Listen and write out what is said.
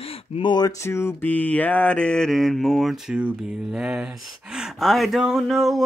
More to be added and more to be less. I don't know.